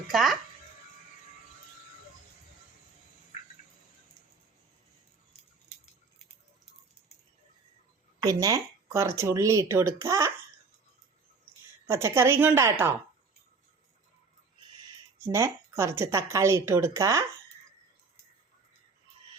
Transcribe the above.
പിന്നെ കുറച്ച് ഉള്ളി ഇട്ട് കൊടുക്കുക. പച്ചക്കറിയും കൊണ്ടാട്ടോ. പിന്നെ കുറച്ച് തക്കാളി ഇട്ട് കൊടുക്കുക.